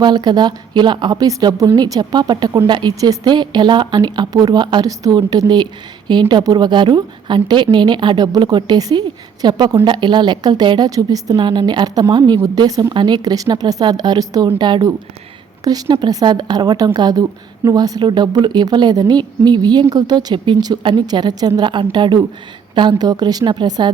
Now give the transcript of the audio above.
ఇవ్వాలి కదా, ఇలా ఆఫీస్ డబ్బుల్ని చెప్పా పట్టకుండా ఇచ్చేస్తే ఎలా అని అపూర్వ అరుస్తూ ఉంటుంది. ఏంటి అపూర్వ గారు అంటే నేనే ఆ డబ్బులు కొట్టేసి చెప్పకుండా ఇలా లెక్కలు తేడా చూపిస్తున్నానని అర్థమా మీ ఉద్దేశం అని కృష్ణప్రసాద్ అరుస్తూ ఉంటాడు. కృష్ణప్రసాద్ అరవటం కాదు, నువ్వు అసలు డబ్బులు ఇవ్వలేదని మీ వియ్యంకులతో చెప్పించు అని శరత్చంద్ర అంటాడు. దాంతో కృష్ణప్రసాద్.